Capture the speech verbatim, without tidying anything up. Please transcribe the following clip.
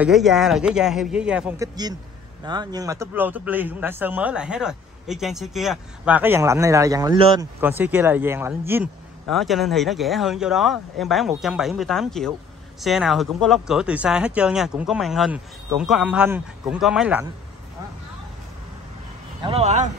Ghế da là ghế da theo ghế da phong cách zin đó, nhưng mà túp lô túp ly cũng đã sơn mới lại hết rồi, y chang xe kia. Và cái dàn lạnh này là dàn lạnh lên, còn xe kia là dàn lạnh zin đó, cho nên thì nó rẻ hơn chỗ đó. Em bán một trăm bảy mươi tám triệu. Xe nào thì cũng có lóc cửa từ xa hết trơn nha, cũng có màn hình, cũng có âm thanh, cũng có máy lạnh. Đó. Đâu hả?